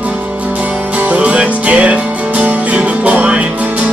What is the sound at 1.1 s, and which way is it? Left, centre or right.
Music, right.